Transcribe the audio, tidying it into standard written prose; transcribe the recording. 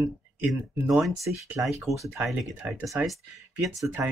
In 90 gleich große Teile geteilt. Das heißt, wir zerteilen